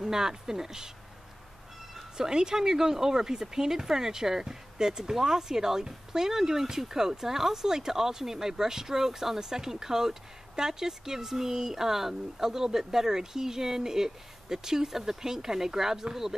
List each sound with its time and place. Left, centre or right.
0.0 s speech: centre
2.1 s speech: right